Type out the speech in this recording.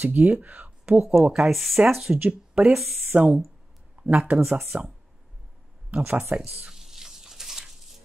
Conseguir por colocar excesso de pressão na transação. Não faça isso.